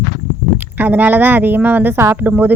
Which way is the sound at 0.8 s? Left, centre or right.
Right.